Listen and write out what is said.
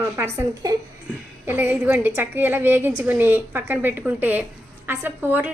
పర్సన్కి. ఇలా ఇదిగోండి చక్కగా ఇలా వేగించుకుని పక్కన పెట్టుకుంటే అసలు కూరలు.